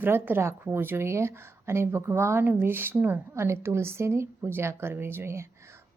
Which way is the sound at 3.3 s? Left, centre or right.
Right.